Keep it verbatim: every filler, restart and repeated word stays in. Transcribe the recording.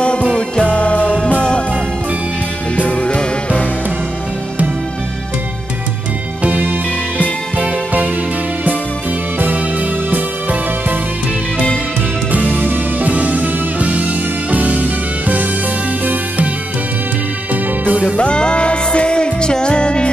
ဖို့တောင်မှမလိုတော့ပါ။ သူတပါစိတ်ချမ်း